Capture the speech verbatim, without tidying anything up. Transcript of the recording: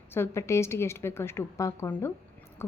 ಸ್ವಲ್ಪ ಟೇಸ್ಟಿಗೆ ಎಷ್ಟು ಬೇಕೋ ಅಷ್ಟು ಉಪ್ಪು ಹಾಕ್ಕೊಂಡು.